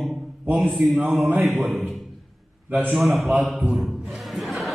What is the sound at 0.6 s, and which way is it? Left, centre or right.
A man's voice, centre.